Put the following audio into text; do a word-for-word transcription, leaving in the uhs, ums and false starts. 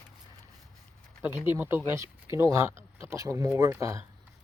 Pag hindi mo to guys kinuha, tapos mag-mower ka.